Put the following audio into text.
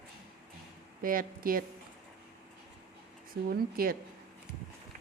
87 07